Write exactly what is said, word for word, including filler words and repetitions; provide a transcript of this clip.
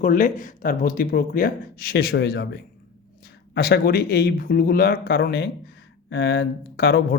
করলে তার ভর্তি প্রক্রিয়া শেষ হয়ে যাবে। আশা করি এই ভুলগুলোর কারণে কারো ভর্তি।